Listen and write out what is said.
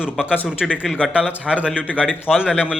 बकासूरची देखील गटालाच हार झाली होती, गाडी फॉल झाल्यामुळे.